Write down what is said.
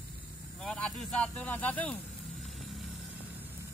Lewat adu 1 lawan 1.